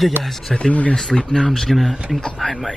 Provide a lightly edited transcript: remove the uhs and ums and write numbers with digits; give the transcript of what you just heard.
Okay guys, so I think we're gonna sleep now. I'm just gonna incline my